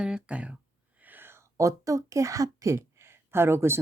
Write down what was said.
어떻게 하필 바로 그